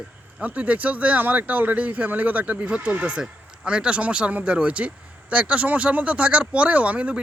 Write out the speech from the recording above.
এখন তুই দেখছস যে আমার একটা অলরেডি ফ্যামিলিগত একটা বিপদ চলতেছে, আমি একটা সমস্যার মধ্যে রয়েছি। তো একটা সমস্যার মধ্যে থাকার পরেও আমি কিন্তু।